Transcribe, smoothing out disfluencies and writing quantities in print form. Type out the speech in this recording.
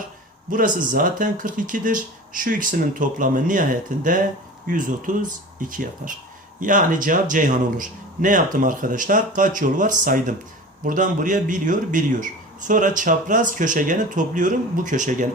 Burası zaten 42'dir. Şu ikisinin toplamı nihayetinde 132 yapar. Yani cevap Ceyhan olur. Ne yaptım arkadaşlar? Kaç yol var saydım. Buradan buraya biliyor, biliyor. Sonra çapraz köşegeni topluyorum. Bu köşegen.